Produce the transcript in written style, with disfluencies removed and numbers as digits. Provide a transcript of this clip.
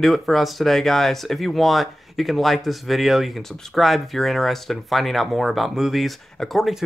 Do it for us today, guys. If you want, you can like this video, you can subscribe if you're interested in finding out more about movies according to